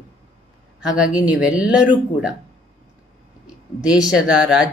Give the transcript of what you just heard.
ಹಾಗಾಗಿ ನೀವೆಲ್ಲರೂ ಕೂಡ ದೇಶದ ರಾಜ್ಯ.